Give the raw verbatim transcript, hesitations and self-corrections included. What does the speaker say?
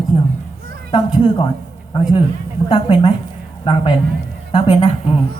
เขียว ตั้งชื่อก่อน ตั้งชื่อ มึงตั้งเป็นไหม ตั้งเป็น ตั้งเป็นนะ อืม